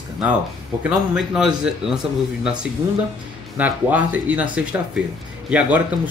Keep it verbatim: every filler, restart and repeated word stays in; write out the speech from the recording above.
Canal, porque normalmente nós lançamos o vídeo na segunda, na quarta e na sexta-feira. E agora estamos